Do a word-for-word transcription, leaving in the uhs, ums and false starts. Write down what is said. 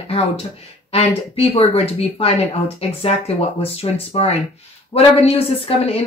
Out, and people are going to be finding out exactly what was transpiring. Whatever news is coming in.